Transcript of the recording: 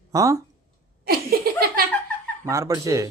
હા, માર પડશે.